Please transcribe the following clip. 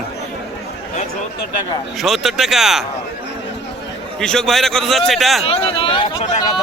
70 টাকা। 70 টাকা। কৃষক ভাইরা কত যাচ্ছে এটা? 100 টাকা।